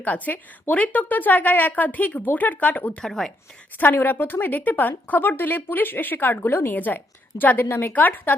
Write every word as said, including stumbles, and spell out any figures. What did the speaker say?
কাছে পরিত্যক্ত জায়গায় একাধিক ভোটার কার্ড উদ্ধার হয়। স্থানীয়রা প্রথমে দেখতে পান, খবর দিলে পুলিশ এসে কার্ডগুলো নিয়ে যায়। যাদের নামে কার্ড।